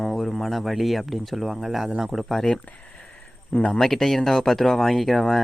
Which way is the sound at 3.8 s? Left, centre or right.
Centre.